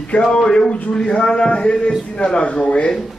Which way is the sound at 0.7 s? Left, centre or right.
Left.